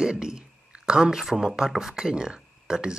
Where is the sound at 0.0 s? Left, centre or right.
Centre.